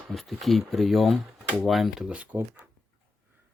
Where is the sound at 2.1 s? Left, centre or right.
Right.